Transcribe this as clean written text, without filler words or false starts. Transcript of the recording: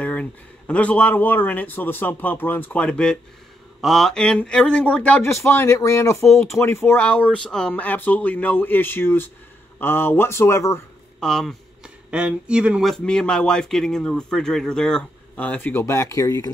And there's a lot of water in it, so the sump pump runs quite a bit. And everything worked out just fine. It ran a full 24 hours, absolutely no issues whatsoever. And even with me and my wife getting in the refrigerator there, if you go back here, you can